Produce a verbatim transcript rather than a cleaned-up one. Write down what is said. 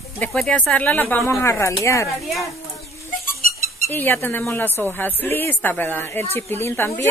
Después de asarlas las vamos a ralear. Y ya tenemos las hojas listas, ¿verdad? El chipilín también.